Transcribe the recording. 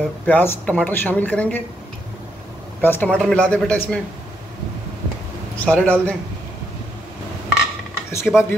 प्याज टमाटर शामिल करेंगे। प्याज टमाटर मिला दें बेटा, इसमें सारे डाल दें। इसके बाद।